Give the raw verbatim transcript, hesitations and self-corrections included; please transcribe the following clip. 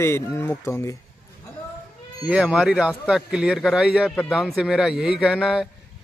मुक्त होंगे? ये हमारी रास्ता क्लियर कराई जाए, प्रधान से मेरा यही कहना है।